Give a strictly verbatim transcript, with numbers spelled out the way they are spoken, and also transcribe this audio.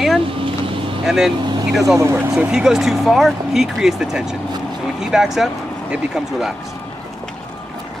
Hand, and then he does all the work. So if he goes too far, he creates the tension. And when he backs up, it becomes relaxed.